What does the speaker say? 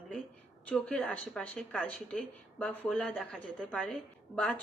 চোখের আশেপাশে কালশিটে বা ফোলা দেখা যেতে পারে বা।